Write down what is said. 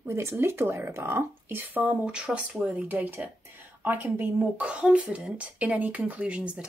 with its little error bar, is far more trustworthy data. I can be more confident in any conclusions that